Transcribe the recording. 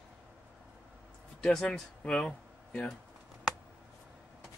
If it doesn't, well, yeah.